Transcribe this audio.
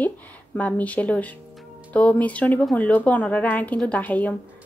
বা মিশাই লইর। তো মিশ্রণ ইবা হইল্লা অইবো অনরারে আঁই কিন্তু দেহাইয়ুম।